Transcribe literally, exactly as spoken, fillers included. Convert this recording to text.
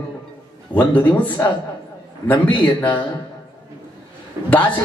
ಒಂದು ದಿವಸ ನಂಬಿಯನ್ನ ದಾಸಿ.